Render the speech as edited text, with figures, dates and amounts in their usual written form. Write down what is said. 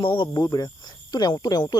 Mau ka bu bre. Tu neo, tu neo, tu.